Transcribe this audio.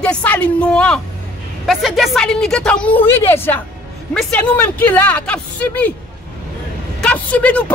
Dessalines nou an. Paske Dessalines li gentan mouri deja. Men se nou menm ki la a, k ap sibi. K ap sibi nou.